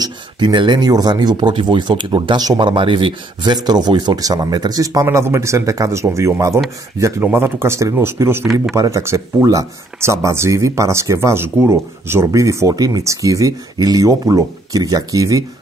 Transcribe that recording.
Την Ελένη Ιορδανίδου πρώτη βοηθό και τον Τάσο Μαρμαρίδη δεύτερο βοηθό της αναμέτρησης. Πάμε να δούμε τις εντεκάδες των δύο ομάδων. Για την ομάδα του Καστρινού, ο Σπύρος Φιλίππου παρέταξε Πούλα, Τσαμπαζίδη, Παρασκευάς, Γκούρο, Ζορμπίδη Φώτη, Μιτσκίδη, Ηλιόπουλο, Κυριακίδη,